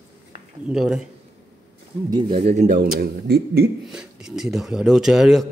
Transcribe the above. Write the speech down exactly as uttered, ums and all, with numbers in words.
Rồi đây. Đít ra trên đầu này, đít đít. Thì đâu ở đâu chơi được.